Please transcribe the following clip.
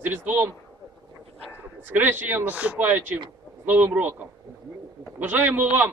З Різдвом, з хрещенням наступаючим, з Новим роком. Бажаємо вам.